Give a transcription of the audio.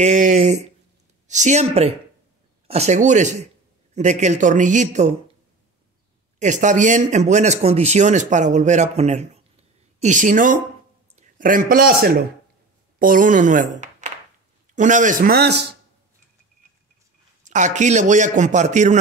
Siempre asegúrese de que el tornillito está bien, en buenas condiciones para volver a ponerlo. Y si no, reemplácelo por uno nuevo. Una vez más, aquí le voy a compartir una